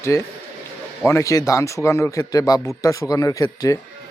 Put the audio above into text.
অনেকে ধান শুকানোর ক্ষেত্রে বা ভুট্টা শুকানোর ক্ষেত্রে।